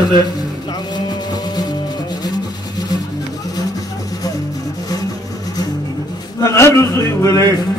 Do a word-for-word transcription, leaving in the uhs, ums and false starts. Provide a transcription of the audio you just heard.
Dɛ. Nana dusu i wele.